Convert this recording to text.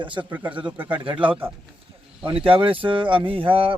अशाच प्रकारचा जो प्रकार घडला होता आणि त्यावेळेस आम्ही ह्या.